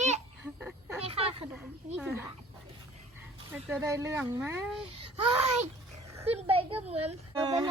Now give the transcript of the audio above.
ให้ค่าขนม20 บาท มันจะได้เรื่องไหม เฮ้ยขึ้นไปก็เหมือน เออ